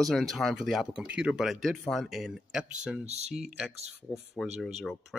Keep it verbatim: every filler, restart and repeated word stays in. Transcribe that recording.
Wasn't in time for the Apple computer, but I did find an Epson C X four four zero zero printer.